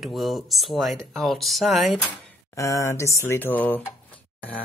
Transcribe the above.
It will slide outside this little